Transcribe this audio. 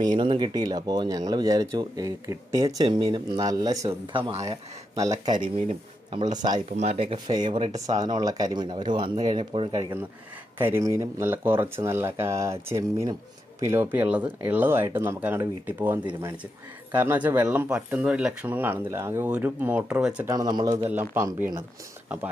മീനൊന്നും കിട്ടിയില്ല. അപ്പോൾ ഞങ്ങൾ വിചാരിച്ചു കിട്ടിയ ചെമ്മീനും നല്ല ശുദ്ധമായ നല്ല കരിമീനും നമ്മളുടെ സായിപ്പന്മാരുടെയൊക്കെ ഫേവറേറ്റ് സാധനമുള്ള കരിമീൻ, അവർ വന്നു കഴിഞ്ഞപ്പോഴും കഴിക്കുന്ന കരിമീനും നല്ല കുറച്ച് നല്ല ചെമ്മീനും പിലോപ്പി ഉള്ളതുമായിട്ട് നമുക്ക് അങ്ങോട്ട് വീട്ടിൽ പോകാൻ തീരുമാനിച്ചു. കാരണം വെച്ചാൽ വെള്ളം പറ്റുന്ന ഒരു ലക്ഷണം കാണുന്നില്ല. ആകെ ഒരു മോട്ടോർ വെച്ചിട്ടാണ് നമ്മളിതെല്ലാം പമ്പ് ചെയ്യണത്. അപ്പോൾ.